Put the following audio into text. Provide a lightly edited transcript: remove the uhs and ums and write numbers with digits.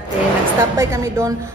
Nag-stop by kami doon.